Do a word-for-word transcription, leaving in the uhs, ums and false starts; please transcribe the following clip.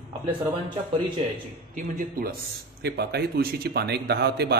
आपल्या सर्वांच्या परिचयाची, ती म्हणजे तुळस. हे पहा, काही तुळशीची पाने एक दहा ते बारा.